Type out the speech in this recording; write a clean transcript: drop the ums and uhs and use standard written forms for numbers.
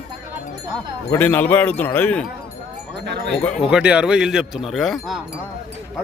1.40 అడుగుతున్నాడు. అవి 1.60 వీళ్ళు చెప్తున్నారుగా.